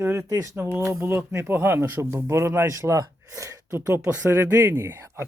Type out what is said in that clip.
Теоретично було б непогано, щоб борона йшла тут посередині, а